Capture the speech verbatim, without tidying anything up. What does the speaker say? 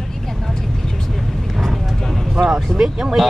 Rồi thì biết giống y.